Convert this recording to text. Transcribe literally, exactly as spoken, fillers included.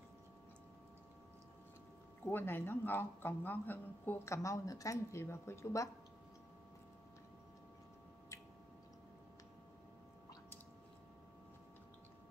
Cua này nó ngon, còn ngon hơn cua Cà Mau nữa các anh chị và cô chú bác.